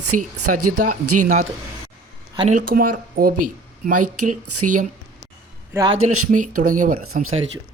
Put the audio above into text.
C Sajitha G Nath, Anilkumar OB, Michael CM, Rajalakshmi തുടങ്ങിയവർ സംസാരിച്ചു.